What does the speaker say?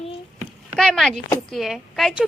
काय माझी चुकी आहे? काय चुकी?